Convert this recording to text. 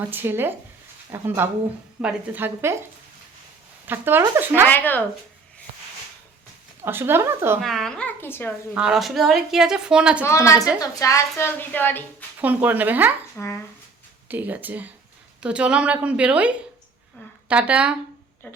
আমার ছেলে এখন বাবু বাড়িতে থাকবে, থাকতে পারবে তো শোনা? হ্যাঁ গো। অসুবিধা হবে না তো? না না, কিছু অসুবিধা। আর অসুবিধা হলে কি আছে, ফোন আছে তো তোমার কাছে? ফোন আছে তো, চার্জ চাল দিতে পারি। ফোন করে নেবে। হ্যাঁ। হ্যাঁ। ঠিক আছে, তো চলো আমরা এখন বেরোই। টাটা।